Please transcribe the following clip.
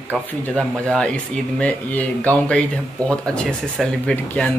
काफ़ी ज़्यादा मज़ा आया इस ईद में। ये गांव का ईद है, बहुत अच्छे से सेलिब्रेट किया।